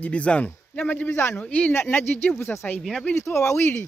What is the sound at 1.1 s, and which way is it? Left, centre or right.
Speech, left.